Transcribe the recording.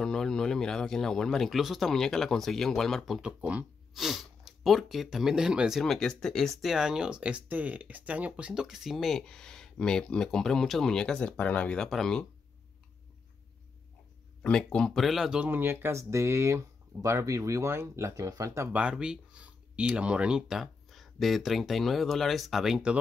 No lo he mirado aquí en la Walmart. Incluso esta muñeca la conseguí en walmart.com. Porque también déjenme decirme que este año, pues siento que sí me compré muchas muñecas para Navidad para mí. Me compré las dos muñecas de Barbie Rewind, la que me falta, Barbie y la morenita, de $39 a $20.